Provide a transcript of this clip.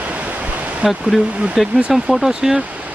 Could you take me some photos here?